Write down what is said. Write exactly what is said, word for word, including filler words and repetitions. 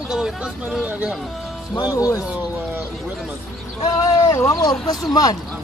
Umugabo witwa Sumani yari hano. Sumani wese. Wa- wa- uguraga amazu. Eh, wamwe witwa Sumani.